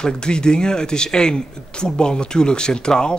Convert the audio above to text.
Eigenlijk drie dingen. Het is één, het voetbal natuurlijk centraal.